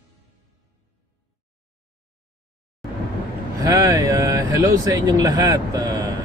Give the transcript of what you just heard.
Hi, hello sa inyong lahat.